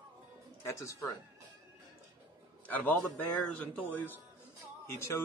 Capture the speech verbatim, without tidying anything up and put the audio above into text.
That's his friend. Out of all the bears and toys, he chose.